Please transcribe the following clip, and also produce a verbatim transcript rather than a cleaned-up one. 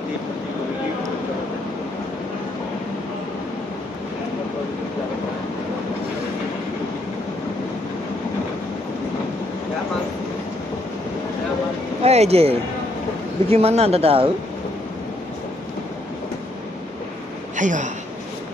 Hey J, bagaimana anda tahu? Ayo.